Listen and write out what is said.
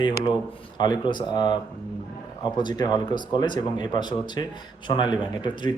হলো হলিক্রস, অপোজিটে Holy Cross college এবং এ পাশে হচ্ছে সোনালী ব্যাংক। এটা